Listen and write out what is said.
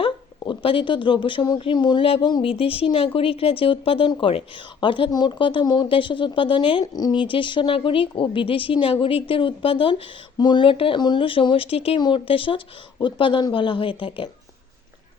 উৎপাদিত দ্রব্য সামগ্রীর মূল্য এবং বিদেশি নাগরিকরা যে উৎপাদন করে, অর্থাৎ মোট কথা মোট দেশজ উৎপাদনের নিজস্ব নাগরিক ও বিদেশি নাগরিকদের উৎপাদন মূল্য সমষ্টিকেই মোট দেশজ উৎপাদন বলা হয়ে থাকে।